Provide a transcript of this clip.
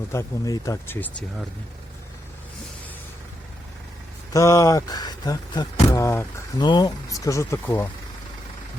Так вони і так чисті, гарні. Так. Ну, скажу тако.